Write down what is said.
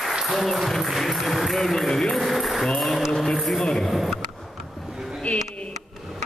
¿Cómo se enriquece el pueblo de Dios? Con los testimonios.